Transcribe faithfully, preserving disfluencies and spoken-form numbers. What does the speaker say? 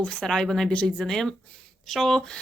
В сарай, вона біжить за ним. Що?